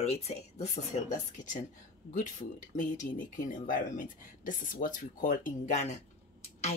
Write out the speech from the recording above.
This is Hilda's Kitchen. Good food made in a clean environment. This is what we call in Ghana.